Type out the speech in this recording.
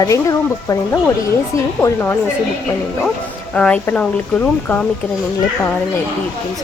ரெண்டு room book பண்ணியிருந்தோம். ஒரு ஏசியும் ஒரு நான் ஏசி புக் பண்ணியிருந்தோம். இப்போ நான் உங்களுக்கு ரூம் காமிக்கிறேன், நீங்களே பாருங்கள் எப்படி இருக்குன்னு.